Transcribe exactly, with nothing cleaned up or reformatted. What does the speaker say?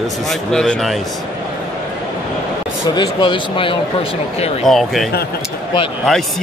This is really My pleasure. Nice. So this, well, this is my own personal carry. Oh, okay. But I see.